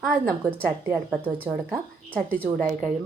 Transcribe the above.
ആദ്യം നമുക്കൊരു ചട്ടി അടുപ്പത്ത് വെച്ച് കൊടുക്കാം. ചട്ടി ചൂടായി കഴിയുമ്പോൾ